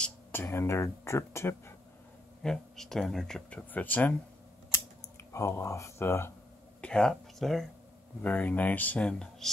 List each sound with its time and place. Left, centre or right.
0.3 s speech: left
2.4 s speech: centre
3.4 s speech: centre
5.3 s speech: left
6.8 s speech: centre
8.2 s speech: centre